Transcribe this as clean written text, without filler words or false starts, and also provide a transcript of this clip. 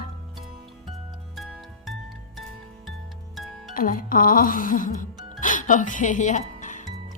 อะไร อ๋อ โอเค yeah.